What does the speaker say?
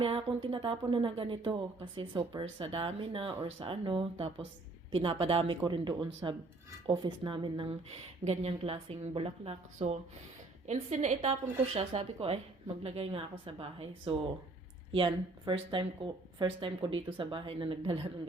Akong tinatapon na na ganito kasi super sa dami na or sa ano, tapos pinapadami ko rin doon sa office namin ng ganyang klaseng bulaklak. So, instead na itapon ko siya, sabi ko ay maglagay nga ako sa bahay. So, yan, first time ko dito sa bahay na nagdala ng